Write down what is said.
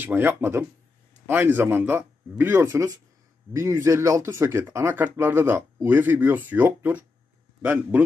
Yapmadım. Aynı zamanda biliyorsunuz 1156 soket anakartlarda da UEFI BIOS yoktur. Ben bunu